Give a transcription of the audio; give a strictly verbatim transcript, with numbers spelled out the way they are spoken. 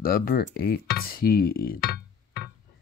Number eighteen.